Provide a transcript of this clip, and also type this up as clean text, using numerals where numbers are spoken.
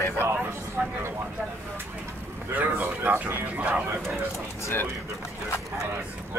Those nachos and cheese. That's it.